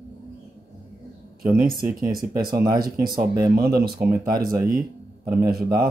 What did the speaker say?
Que eu nem sei quem é esse personagem, quem souber manda nos comentários aí para me ajudar.